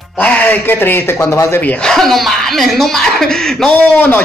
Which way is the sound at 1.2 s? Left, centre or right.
Left.